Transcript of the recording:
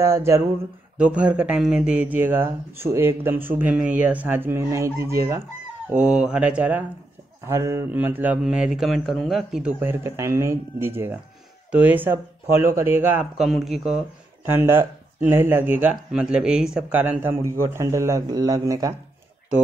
ज़रूर दोपहर का टाइम में दीजिएगा, एकदम सुबह में या साँझ में नहीं दीजिएगा। वो हरा चारा हर मतलब मैं रिकमेंड करूँगा कि दोपहर के टाइम में ही दीजिएगा। तो ये सब फॉलो करिएगा, आपका मुर्गी को ठंडा नहीं लगेगा। मतलब यही सब कारण था मुर्गी को ठंडा लगने का। तो।